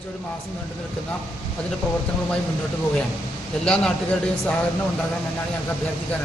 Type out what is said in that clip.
ഒരു മാസം നീണ്ടു നിൽക്കുന്ന അതിന്റെ പ്രവർത്തനങ്ങളുമായി മുന്നോട്ട് പോവുകയാണ്. എല്ലാ നാട്ടുകാരുടെയും സഹകരണം ഉണ്ടാകണമെന്നാണ് ഞങ്ങൾക്ക് അഭ്യർത്ഥിക്കാനുള്ളത്.